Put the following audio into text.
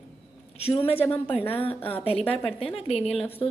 शुरू में जब हम पढ़ना पहली बार पढ़ते हैं ना क्रेनियल नर्व्स, तो